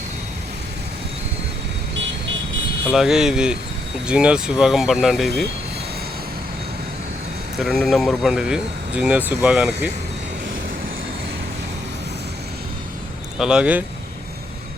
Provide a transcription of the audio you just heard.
అలాగే ఇది జూనియర్స్ విభాగం బండి అండి. ఇది 2 నెంబర్ బండి, ఇది జూనియర్స్ విభాగానికి. అలాగే.